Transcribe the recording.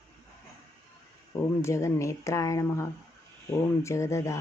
ఓం జగన్నేత్రాయ నమః. ఓం జగద.